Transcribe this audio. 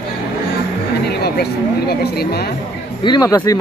Ini 15 15 5. Ini 15 5.